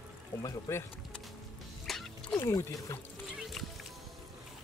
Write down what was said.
អ៊ំម៉េះក៏ព្រះមួយទៀតវិញ។